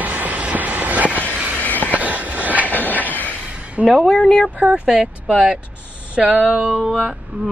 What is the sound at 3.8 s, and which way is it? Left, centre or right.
Speech, centre.